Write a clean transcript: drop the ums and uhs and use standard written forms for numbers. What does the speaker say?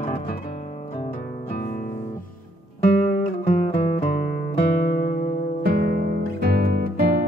(no speech)